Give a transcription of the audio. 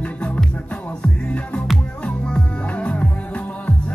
Mi cabeza está vacía, no puedo más.